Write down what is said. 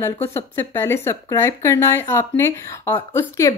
को सबसे पहले सब्सक्राइब करना है आपने, और उसके